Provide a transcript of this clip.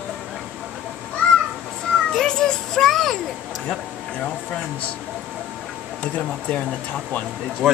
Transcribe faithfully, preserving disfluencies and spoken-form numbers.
There's his friend. Yep, they're all friends. Look at them up there in the top one. They